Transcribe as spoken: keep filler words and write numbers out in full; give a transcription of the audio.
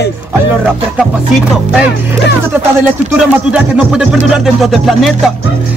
A los rappers capacito, ey. Esto se trata de la estructura madura que no puede perdurar dentro del planeta.